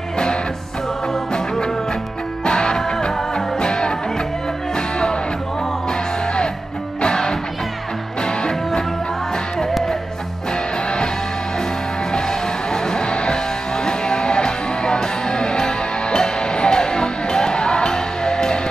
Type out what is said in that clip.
In the summer, my hair is growing long. We can live like this. But if you left it up to me, every day would be a holiday.